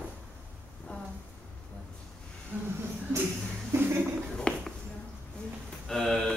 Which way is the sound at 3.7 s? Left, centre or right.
Right.